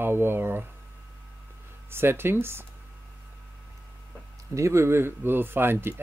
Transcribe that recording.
Our settings. And here we will find the